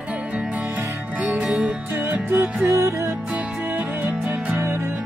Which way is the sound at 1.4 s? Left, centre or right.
Centre.